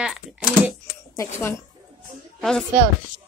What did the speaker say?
I need it. Next one. That was a failed.